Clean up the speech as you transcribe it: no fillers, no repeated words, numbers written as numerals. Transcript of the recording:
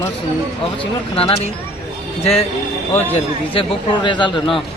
Obo chini khwnanani je o JRBT je buphuru result rwno.